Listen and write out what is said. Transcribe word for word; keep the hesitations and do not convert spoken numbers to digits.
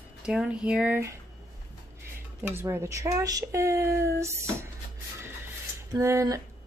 Down here is where the trash is. And then